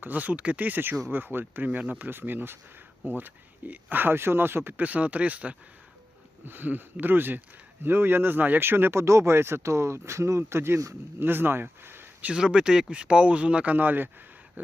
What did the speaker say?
За сутки 1000 виходить примерно, плюс-мінус. От. А всього на всього підписано 300. Друзі, ну я не знаю, якщо не подобається, то, ну, тоді не знаю. Чи зробити якусь паузу на каналі.